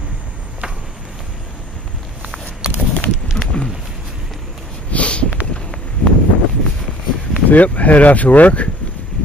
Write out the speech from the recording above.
So yep, head off to work.